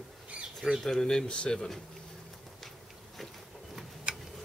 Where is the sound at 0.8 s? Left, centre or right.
Centre.